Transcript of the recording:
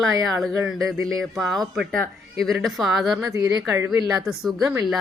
ആളുകളുണ്ട് ഇതിൽ. പാവപ്പെട്ട ഇവരുടെ ഫാദറിന് തീരെ കഴിവില്ലാത്ത, സുഖമില്ലാത്ത.